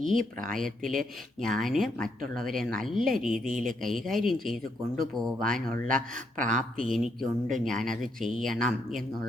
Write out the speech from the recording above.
ഈ പ്രായത്തിൽ ഞാൻ മറ്റുള്ളവരെ നല്ല രീതിയിൽ കൈകാര്യം ചെയ്ത് കൊണ്ടുപോകാനുള്ള പ്രാപ്തി എനിക്കുണ്ട്, ഞാനത് ചെയ്യണം എന്നുള്ള.